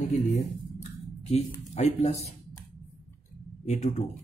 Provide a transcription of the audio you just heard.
के लिए कि I plus A22।